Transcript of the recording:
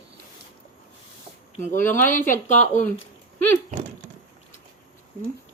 Magulang nga yan siya kaon.